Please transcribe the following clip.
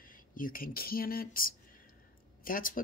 You can can it. That's what